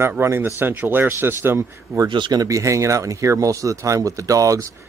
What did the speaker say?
Not running the central air system. We're just going to be hanging out in here most of the time with the dogs.